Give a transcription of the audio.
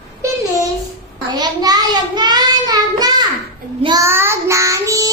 Finish. Yagna, yagna, yagna. Yagna, Gnani.